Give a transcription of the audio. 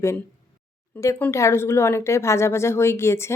দেখুন ঢ্যাঁড়সগুলো অনেকটাই ভাজা ভাজা হয়ে গিয়েছে।